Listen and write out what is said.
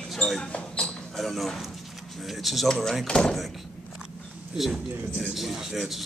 So I don't know. It's his other ankle, I think. Yeah, it's his left. Yeah, it's his